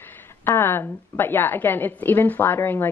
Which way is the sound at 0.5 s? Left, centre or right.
Left.